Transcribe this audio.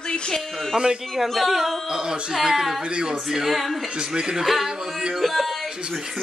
I'm going to get you on video. Uh-oh, she's making a video of you. She's making a video of you. She's making